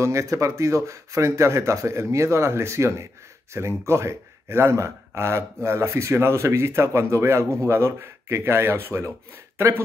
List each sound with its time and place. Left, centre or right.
0.0 s speech: right